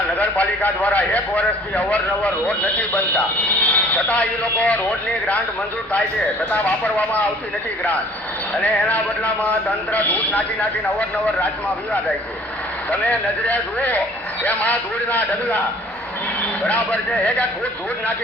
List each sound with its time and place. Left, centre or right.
0.2 s a man's voice: left
6.5 s a man's voice: left
8.6 s a man's voice: left
12.9 s a man's voice: left
16.6 s a man's voice: left